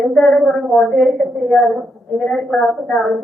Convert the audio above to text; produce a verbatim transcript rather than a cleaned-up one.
Sir കുറെ motivation ചെയ്യാനും ഇങ്ങനെ ഒരു ക്ലാസ്സിന്റെ ആവശ്യം.